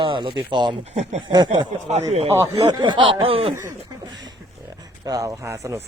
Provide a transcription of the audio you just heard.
โรตีฟอร์ม โรตีฟอร์มโรตีฟอร์ม ก็เอาหาสนุก